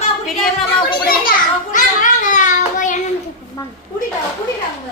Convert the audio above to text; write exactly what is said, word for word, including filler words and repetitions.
பெரிய மாமா கூப்பிடு. வாங்க, வாங்க, போய் அண்ணனை கூப்பிடு, வாங்க. கூட்டிட்டு வாங்க, கூட்டிட்டு வாங்க.